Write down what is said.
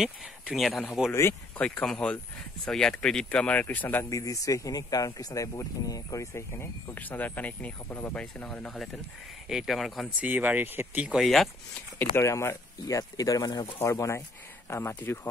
ধুনীয়া ধান হ'বলৈ সক্ষম হ'ল। চ' ইয়াত ক্ৰেডিটটো আমাৰ কৃষ্ণদাক দি দিছোঁ এইখিনি, কাৰণ কৃষ্ণদাই বহুতখিনি কৰিছে এইখিনি। কৃষ্ণদাৰ কাৰণে এইখিনি সফল হ'ব পাৰিছে, নহ'লেহেঁতেন। এইটো আমাৰ ঘনচি বাৰীৰ খেতি কয় ইয়াক। এইদৰে আমাৰ ইয়াত এইদৰে মানুহে ঘৰ বনায়, মাটিৰ ঘৰ।